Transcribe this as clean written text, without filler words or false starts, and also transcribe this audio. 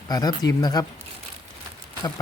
ปลาทับทิมนะครับ ถ้า